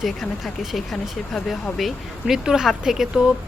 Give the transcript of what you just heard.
যেখানে থাকে সেখানে সেভাবে হবেই। মৃত্যুর হাত থেকে তো।